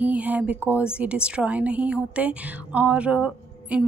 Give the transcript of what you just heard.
है because ये destroy नहीं होते और।